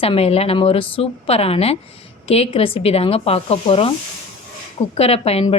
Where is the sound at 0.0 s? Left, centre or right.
Left.